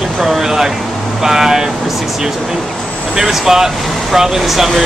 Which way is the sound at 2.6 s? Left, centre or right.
Centre.